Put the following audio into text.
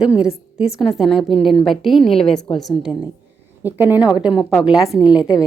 మీరు తీసుకున్న శనగపిండిని బట్టి నీళ్ళు వేసుకోవాల్సి ఉంటుంది. ఇక్కడ నేను 1.75 గ్లాస్ నీళ్ళు అయితే.